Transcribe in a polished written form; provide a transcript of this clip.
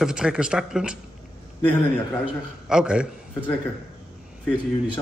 Vertrekken startpunt? Nehalennia Kruisweg. Oké. Vertrekken 14 juni.